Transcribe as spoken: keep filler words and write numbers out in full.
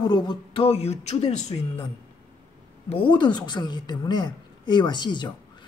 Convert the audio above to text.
로부터 유추될 수 있는 모든 속성이기 때문에 A와 C죠.